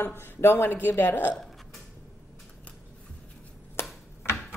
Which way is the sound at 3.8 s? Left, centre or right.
Left.